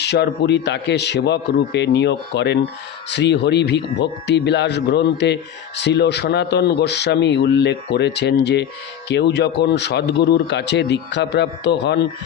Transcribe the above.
ঈশ্বরপুরী তাকে সেবক রূপে নিয়োগ করেন। শ্রী হরি ভক্তি বিলাস গ্রন্থে শ্রীল সনাতন গোস্বামী উল্লেখ করেছেন যে কেউ যখন সদ্গুরুর কাছে দীক্ষাপ্রাপ্ত হন,